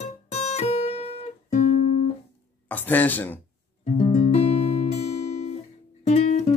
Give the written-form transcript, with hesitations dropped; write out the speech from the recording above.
As tension.